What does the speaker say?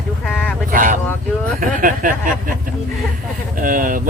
อยู่ค่ะเพิ่นจะให้ออกอยู่ เออ